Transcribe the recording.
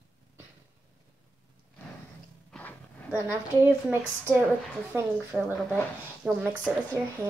Then after you've mixed it with the thing for a little bit, you'll mix it with your hand.